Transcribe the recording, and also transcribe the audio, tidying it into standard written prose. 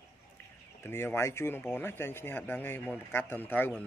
ធានាវាយជូនបងប្អូនណាចាញ់ឈ្នះអត់ដឹងទេមុនប្រកាសត្រឹមត្រូវ។